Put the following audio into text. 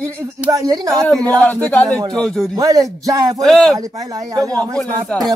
Il va, il dit n'a pas là, c'est qu'elle est aujourd'hui. Moi, le déjà, il faut parler, là, moi, je suis pas prêt.